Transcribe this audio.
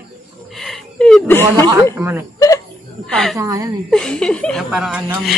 Wala ka. Naman eh. Pansa nga yan eh. Parang ano,